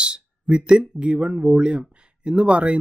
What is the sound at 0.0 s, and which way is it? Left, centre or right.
Speech, right.